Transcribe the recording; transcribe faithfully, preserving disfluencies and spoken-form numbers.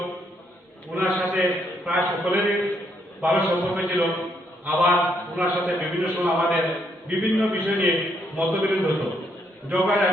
ওনার সাথে প্রায় সকলেরই ভালো সম্পর্ক ছিল। আবার ওনার সাথে বিভিন্ন সময় আমাদের বিভিন্ন বিষয় নিয়ে মতবিরোধ হতো। ঝগড়া।